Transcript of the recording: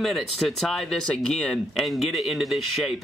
Minutes to tie this again and get it into this shape.